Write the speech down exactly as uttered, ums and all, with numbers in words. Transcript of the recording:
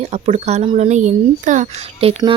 అప్పుడు కాలంలోనే ఎంత టెక్నాలజీ.